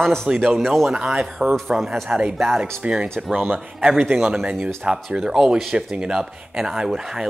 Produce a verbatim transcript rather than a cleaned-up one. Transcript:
Honestly though, no one I've heard from has had a bad experience at Roma. Everything on the menu is top tier. They're always shifting it up, and I would highly